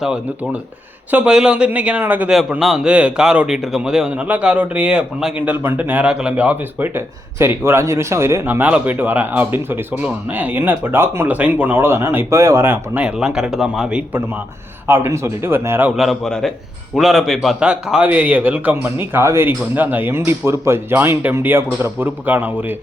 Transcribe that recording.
வந்து தோணுது. ஸோ இப்போ இதில் வந்து இன்றைக்கி என்ன நடக்குது அப்படின்னா வந்து கார் ஓட்டிகிட்டு இருக்கும் போதே வந்து நல்லா கார் ஓட்டுறியே அப்படின்னா கிண்டல் பண்ணிட்டு நேராக கிளம்பி ஆஃபீஸ் போயிட்டு, சரி ஒரு 5 நிமிஷம் இரு நான் மேலே போயிட்டு வரேன் அப்படின்னு சொல்லி சொல்லணுன்னே, என்ன இப்போ டாக்குமெண்ட்டில் சைன் பண்ண அவ்வளோதானே, நான் இப்போவே வரேன் அப்படின்னா எல்லாம் கரெக்டு தான்மா, வெயிட் பண்ணுமா அப்படின்னு சொல்லிட்டு ஒரு நேராக உள்ளார போகிறாரு. உள்ளார போய் பார்த்தா காவேரியை welcome பண்ணி காவேரிக்கு வந்து அந்த எம்டி பொறுப்பை ஜாயிண்ட் எம்டியாக கொடுக்குற பொறுப்புக்கான ஒரு